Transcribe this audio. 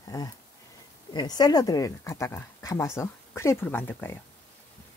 샐러드를 갖다가 감아서 크레이프를 만들 거예요.